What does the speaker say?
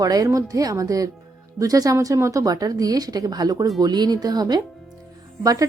কড়াইয়ের মধ্যে আমাদের 2 চা চামচের মতো বাটার দিয়ে সেটাকে ভালো করে গলিয়ে নিতে হবে। বাটার।